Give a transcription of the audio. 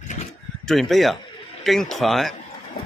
准备啊跟团。